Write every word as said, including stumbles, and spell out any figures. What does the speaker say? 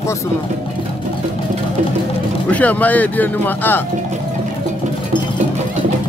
Kɔ so no, wohwɛ mmaa yɛ edi anim a.